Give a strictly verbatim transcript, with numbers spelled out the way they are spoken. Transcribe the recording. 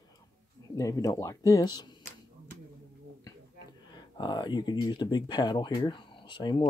Now, if you don't like this, uh, you could use the big paddle here, same way.